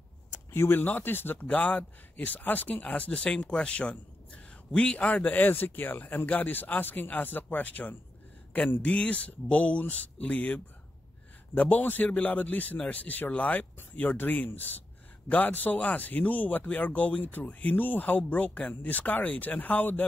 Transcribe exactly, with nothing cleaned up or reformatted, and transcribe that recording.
You will notice that God is asking us the same question. We are the Ezekiel, and God is asking us the question, can these bones live? The bones here, beloved listeners, is your life, your dreams. God saw us. He knew what we are going through. He knew how broken, discouraged, and how